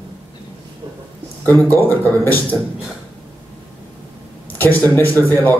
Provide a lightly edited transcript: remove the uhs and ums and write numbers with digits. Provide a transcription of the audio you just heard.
Guð minn góður hvað við misstum. Kysstum neyslufélaga.